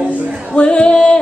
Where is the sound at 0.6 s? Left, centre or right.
Left.